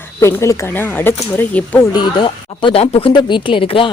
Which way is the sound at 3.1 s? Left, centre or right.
Left.